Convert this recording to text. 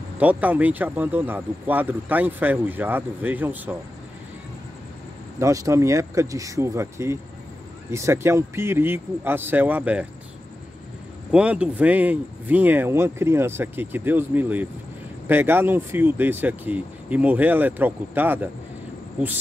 Totalmente abandonado. O quadro está enferrujado, vejam só. Nós estamos em época de chuva aqui. Isso aqui é um perigo a céu aberto. Quando vier uma criança aqui, que Deus me livre, pegar num fio desse aqui e morrer eletrocutada, o